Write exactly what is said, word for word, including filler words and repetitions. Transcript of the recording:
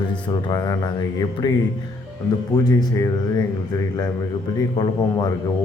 சொல்கிறாங்க. நாங்கள் எப்படி வந்து பூஜை செய்கிறதுன்னு எங்களுக்கு தெரியல, மிகப்பெரிய குழப்பமாக இருக்குது.